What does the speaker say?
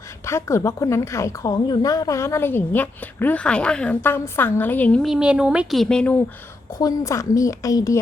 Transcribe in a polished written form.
ถ้าเกิดว่าคนนั้นขายของอยู่หน้าร้านอะไรอย่างเงี้ย หรือขายอาหารตามสั่งอะไรอย่างนี้มีเมนูไม่กี่เมนู คุณจะมีไอเดีย